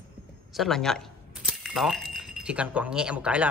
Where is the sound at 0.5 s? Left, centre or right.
Centre.